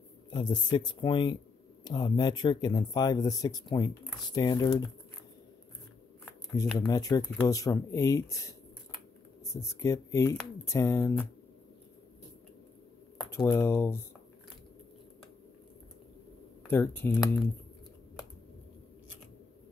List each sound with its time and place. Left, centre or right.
0.3 s speech: centre
6.2 s speech: centre
9.6 s speech: centre
13.3 s speech: centre
16.6 s speech: centre